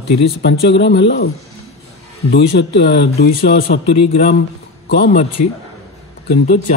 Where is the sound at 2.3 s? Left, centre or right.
Left.